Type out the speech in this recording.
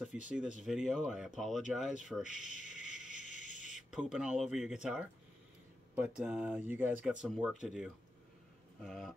If you see this video, I apologize for pooping all over your guitar, but you guys got some work to do.